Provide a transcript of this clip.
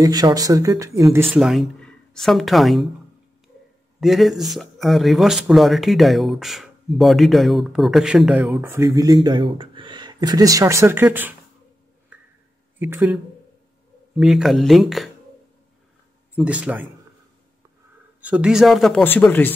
Make short circuit in this line. Sometime there is a reverse polarity diode, body diode, protection diode, freewheeling diode. If it is short circuit, it will make a link in this line. So these are the possible reasons.